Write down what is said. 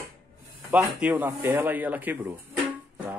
Bateu na tela e ela quebrou, tá?